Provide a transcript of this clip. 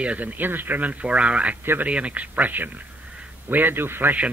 As an instrument for our activity and expression. Where do flesh and